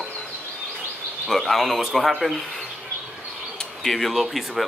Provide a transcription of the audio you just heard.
Look, I don't know what's gonna happen. Gave you a little piece of it.